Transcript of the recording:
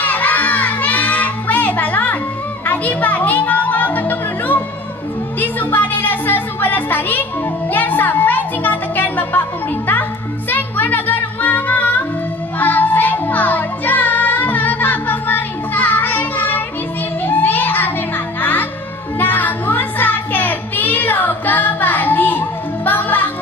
Wéh, Balon, adi bani ngomong ketung lulu. Disubané dasa suba lestari, yén sampai cingak tekén Bapak Pemerintah, sing buin raga rumah. Pang sing pocol Bapak Pemerintah ngaé visi misi ané madan Nangun Sad Kerthi Loka Bali. Pembangunan.